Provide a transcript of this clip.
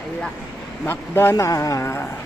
McDonald's.